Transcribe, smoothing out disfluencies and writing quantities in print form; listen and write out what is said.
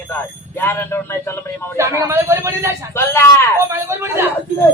யார் என்று உண்மை சொல்ல முடியுமா? சாமி, நம்மளுக்கு ஒரு முடியுதா சாமி? சொல்ல. ஓ, மலைக்கு ஒரு முடியுதா?